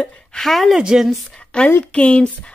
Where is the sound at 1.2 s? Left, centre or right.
Left.